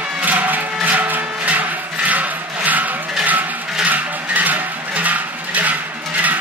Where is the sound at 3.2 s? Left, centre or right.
Right.